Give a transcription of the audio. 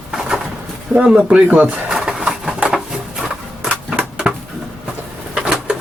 А, наприклад,